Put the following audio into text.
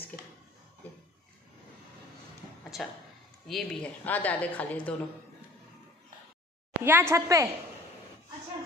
इसके। अच्छा ये भी है, आधे आधे खा लिए दोनों। यहाँ छत पे।